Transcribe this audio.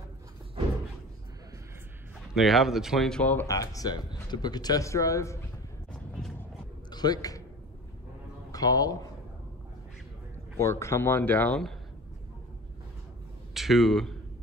There you have it, the 2012 Accent. To book a test drive, click, call, or come on down to